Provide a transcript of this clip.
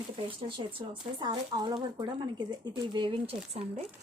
Pastel షేడ్స్లో వస్తాయి. Sari all over కూడా మనకి ఇది వేవింగ్ చెక్స్ అండి.